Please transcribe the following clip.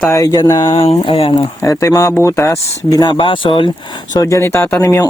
Tayo dyan ng, ayan o, ito yung mga butas, binabasol. So dyan itatanim yung